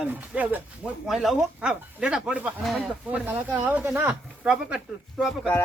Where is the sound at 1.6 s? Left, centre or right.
Centre.